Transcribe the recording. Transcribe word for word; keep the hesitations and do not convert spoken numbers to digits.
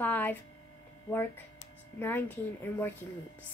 Five, work nineteen, and working loops.